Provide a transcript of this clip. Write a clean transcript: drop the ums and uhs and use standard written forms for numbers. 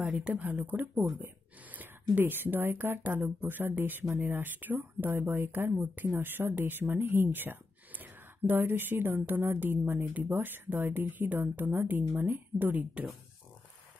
বাড়িতে ভালো করে পড়বে। দেশ, দয়কার তালব্যসা দেশ মানে রাষ্ট্র, দয় বয়কার মধ্যিনস্ব দেশ মানে হিংসা। দয়রস্যি দন্তনা দিন মানে দিবস, দয় দীর্ঘি দন্তনা দিন মানে দরিদ্র।